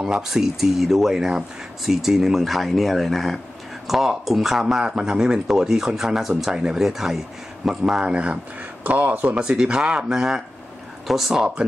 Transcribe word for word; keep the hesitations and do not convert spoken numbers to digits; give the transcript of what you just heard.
รับ สี่จี ด้วยนะครับ สี่จี ในเมืองไทยเนี่ยเลยนะฮะก็คุ้มค่ามากมันทำให้เป็นตัวที่ค่อนข้างน่าสนใจในประเทศไทย มากๆนะครับ ก็ส่วนประสิทธิภาพนะฮะ ทดสอบกัน